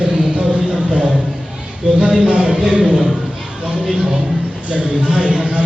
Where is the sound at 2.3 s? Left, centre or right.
Right.